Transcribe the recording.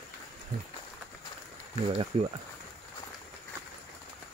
Ini banyak jua.